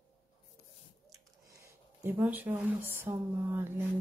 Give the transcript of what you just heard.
Et bonjour, nous sommes lundi.